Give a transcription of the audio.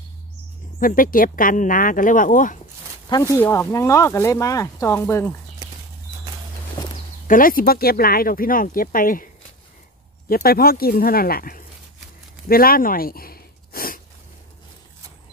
เพิ่นไปเก็บกันนะ ก็เลยว่า โอ้ ทั้งที่ออกยังเนาะ ก็เลยมาส่องเบิ่ง ก็เลยสิบ่เก็บหลายดอกพี่น้อง เก็บไปพอกินเท่านั้นแหละ เวลาหน่อย